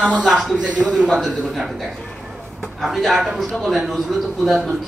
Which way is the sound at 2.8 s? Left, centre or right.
Centre.